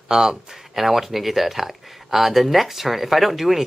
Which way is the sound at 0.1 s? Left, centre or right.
Right.